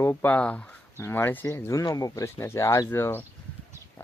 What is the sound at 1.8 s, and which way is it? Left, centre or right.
Speech, left.